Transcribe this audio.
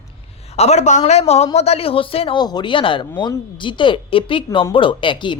আবার বাংলায় মোহাম্মদ আলী হোসেন ও হরিয়ানার মনজিতের এপিক নম্বরও একই।